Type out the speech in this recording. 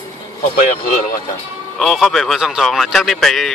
เข้าไปอำเภอแล้วอาจารย์ โอ้เข้าไปอำเภอสังทองนะจากนี้ไป